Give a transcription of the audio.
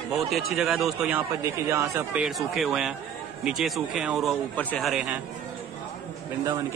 बहुत ही अच्छी जगह है दोस्तों। यहाँ पर देखिए, जहाँ सब पेड़ सूखे हुए हैं, नीचे सूखे हैं और ऊपर से हरे हैं। वृंदावन।